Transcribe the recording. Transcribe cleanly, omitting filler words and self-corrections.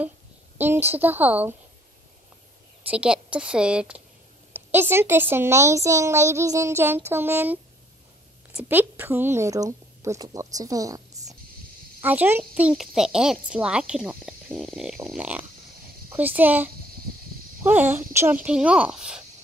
Into the hole to get the food. Isn't this amazing, ladies and gentlemen? It's a big pool noodle with lots of ants. I don't think the ants like it on the pool noodle now, because they were jumping off.